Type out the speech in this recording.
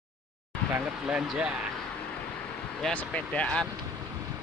Banget belanja. Ya sepedaan.